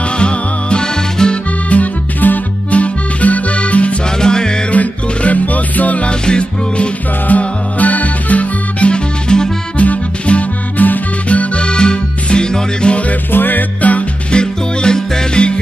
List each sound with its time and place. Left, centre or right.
0.2 s music: left
1.1 s accordion: centre
1.7 s music: left
4.2 s music: centre
4.6 s music: left
6.0 s music: left
7.2 s music: left
9.3 s music: left
9.8 s music: left
13.3 s music: left
14.3 s music: left